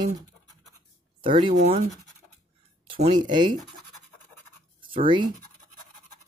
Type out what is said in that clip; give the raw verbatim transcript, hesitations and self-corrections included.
thirty-one, twenty-eight, three.